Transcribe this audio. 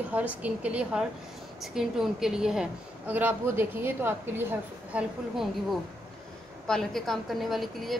हर skin के लिए, हर skin tone के लिए है। अगर आप वो देखेंगे तो आपके लिए हेल्पफुल होंगी वो, पार्लर के काम करने वाले के लिए।